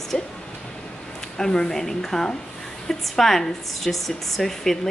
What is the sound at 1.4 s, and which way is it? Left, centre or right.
A woman's voice, centre.